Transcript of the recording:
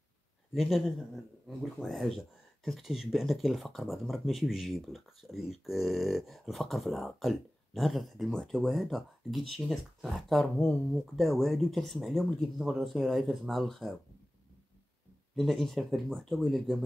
لأن أنا نقول لكم واحد الحاجة، تنكتشف بان كاين الفقر بعض المرات ماشي في الجيب، الفقر في العقل. نهار هذا المحتوى هذا لقيت شي ناس كنت نحترمهم وكذا وهادي وتنسمع لهم، لقيت راسي راهي تسمع الخاوي. لأن الإنسان في هذا المحتوى الا لقى.